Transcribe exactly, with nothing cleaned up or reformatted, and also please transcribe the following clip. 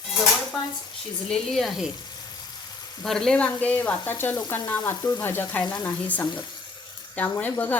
जवळपास शिजलेली आहे. भरले वांगे वाताच्या लोकांना वातूळ भाज्या खायला नाही सांगत, त्यामुळे बघा.